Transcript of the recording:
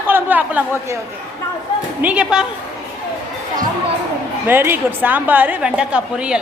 குழம்பு அப்பளம். Okay okay. நீங்கப்பா? Very good. Sambar, வெண்டைக்காய் பொரியல்.